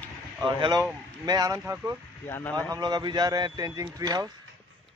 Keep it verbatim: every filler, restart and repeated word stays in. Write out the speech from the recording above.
और हेलो, मैं आनंद ठाकुर। और हम लोग अभी जा रहे हैं तेंजिंग ट्री हाउस।